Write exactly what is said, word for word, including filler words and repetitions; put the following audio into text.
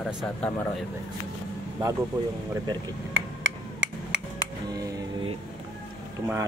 Para sa Tamaraw F X. Bago po yung repair kit niya. Eh, tuma